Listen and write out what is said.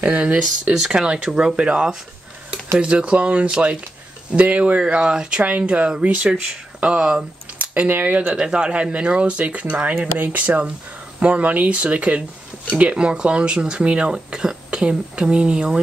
And then this is kind of like to rope it off, because the clones, like, they were trying to research an area that they thought had minerals they could mine and make some more money so they could get more clones from the Kaminoans.